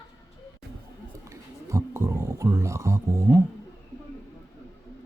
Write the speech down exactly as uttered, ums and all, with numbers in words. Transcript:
밖으로 올라가고.